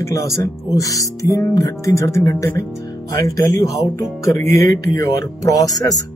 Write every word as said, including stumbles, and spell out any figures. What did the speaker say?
Class है, उस तीन तीन साढ़े तीन घंटे में I tell you how to create your process.